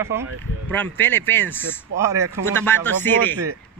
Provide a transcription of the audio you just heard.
From? From Philippines. Pare, Cotabato City.